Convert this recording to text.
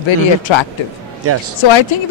Very attractive. Yes. So I think